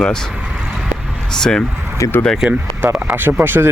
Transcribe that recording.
গাছ সেম, কিন্তু দেখেন তার আশেপাশে যে।